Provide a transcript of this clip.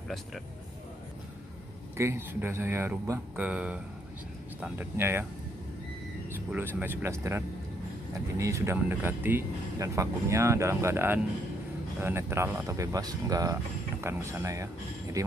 11 derajat. Oke, sudah saya rubah ke standarnya ya, 10 sampai 11 derajat. Dan ini sudah mendekati dan vakumnya dalam keadaan netral atau bebas, nggak tekan ke sana ya. Jadi.